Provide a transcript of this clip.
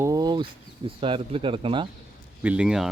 വിസ്താരത്തിൽ കിടക്കുന്ന ബിൽഡിങ്ങാണ്.